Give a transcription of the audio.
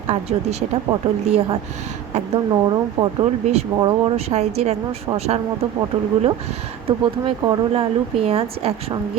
আর যদি সেটা পটল দিয়ে হয়, একদম নরম পটল, বেশ বড় বড় সাইজের, একদম শশার মতো পটলগুলো। তো প্রথমে করলা, আলু, পেঁয়াজ একসঙ্গে।